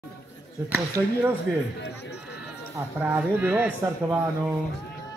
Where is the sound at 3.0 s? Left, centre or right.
Centre.